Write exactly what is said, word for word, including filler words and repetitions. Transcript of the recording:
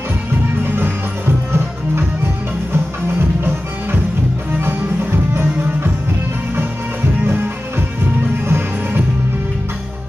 (no speech)